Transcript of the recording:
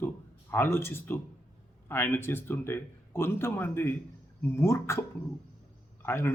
ఆలోచిస్తూ ఆయన చేస్తుంటే కొంతమంది మూర్ఖపులు ఆయన.